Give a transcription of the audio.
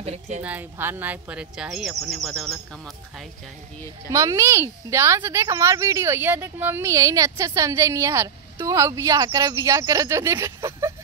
नहीं भार नहीं पड़े चाहिए, अपने बदौलत कमा खाए चाहिए, जिए चाहिए। मम्मी ध्यान से देख हमार वीडियो, ये देख मम्मी यही ने अच्छे समझे नहीं यार, तू हाँ बियाह कर जो देख।